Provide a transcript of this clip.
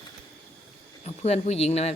เอาเพื่อนผู้หญิงนะ